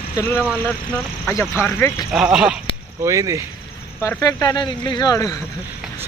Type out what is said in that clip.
తెలుగులో మాట్లాడుతున్నాను. అయ్యా పర్ఫెక్ట్. పోయింది. పర్ఫెక్ట్ అనేది ఇంగ్లీష్ వాడు.